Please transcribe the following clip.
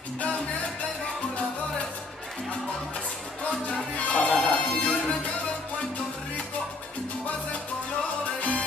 También tengo coladores a 4 y 5 chavitos. Yo me quedo en Puerto Rico, no va a ser colores.